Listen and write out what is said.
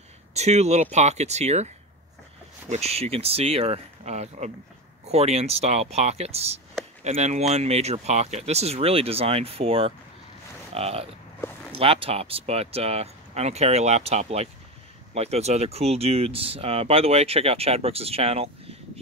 Two little pockets here, which you can see are accordion style pockets, and then one major pocket. This is really designed for laptops, but I don't carry a laptop like those other cool dudes. By the way, check out Chad Brooks' channel.